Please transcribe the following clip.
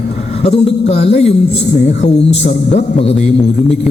അതുകൊണ്ട് കലയും സ്നേഹവും സർഗാത്മകതയും ഒരുമിക്കുന്ന.